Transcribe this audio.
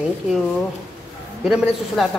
Thank you. Yun naman ang susulatan.